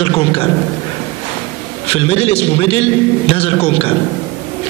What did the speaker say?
Concha. في ال middle اسمه middle nasal concha.